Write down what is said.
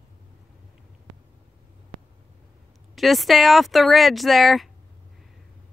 Just stay off the ridge there.